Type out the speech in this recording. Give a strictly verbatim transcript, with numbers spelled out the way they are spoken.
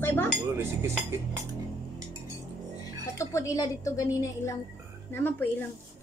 Kay ba? Wala ni sige sige. Ato pod ila dito ganina ilang naman po ilang.